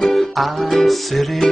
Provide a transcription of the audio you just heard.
I'm sitting.